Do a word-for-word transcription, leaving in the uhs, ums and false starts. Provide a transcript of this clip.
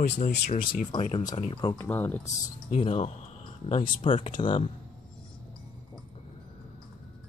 Always nice to receive items on your Pokemon. It's, you know, nice perk to them.